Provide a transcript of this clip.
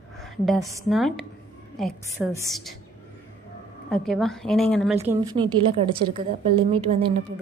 Does not exist, ஓகேவா? ஏன்னா இங்கே நம்மளுக்கு இன்ஃபினிட்டியில் கிடச்சிருக்குது. அப்போ லிமிட் வந்து என்ன?